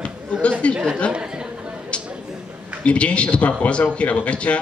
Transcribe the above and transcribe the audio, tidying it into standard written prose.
Ubwo si ibyo da. Ni byinshi twakubaza bukira bugacya.